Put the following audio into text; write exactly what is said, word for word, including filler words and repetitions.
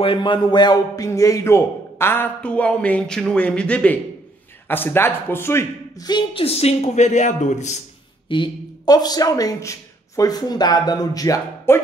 Emanuel Pinheiro, atualmente no M D B. A cidade possui vinte e cinco vereadores e, oficialmente, foi fundada no dia oito.